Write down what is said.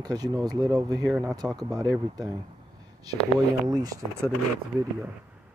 Because you know it's lit over here and I talk about everything. It's your boy Unleashed. Until the next video.